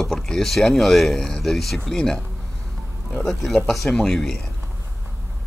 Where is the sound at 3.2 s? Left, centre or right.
Centre.